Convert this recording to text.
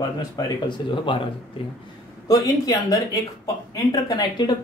बाद में स्पाइरेकल से जो है बाहर आ जाते हैं। तो इनके अंदर एक इंटरकनेक्टेड